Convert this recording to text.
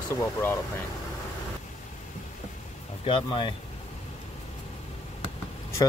The Wilper Auto Paint. I've got my